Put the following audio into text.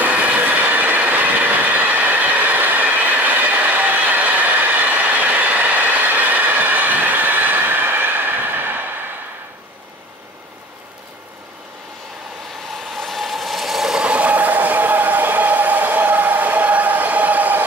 (no speech)